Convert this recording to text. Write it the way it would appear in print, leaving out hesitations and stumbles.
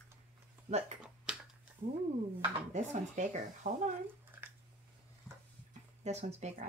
Look. Ooh, this one's bigger. Hold on. This one's bigger.